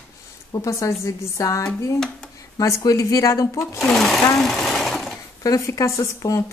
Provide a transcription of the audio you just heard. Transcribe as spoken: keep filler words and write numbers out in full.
Vou passar zigue-zague, mas com ele virado um pouquinho, tá? Pra não ficar essas pontas.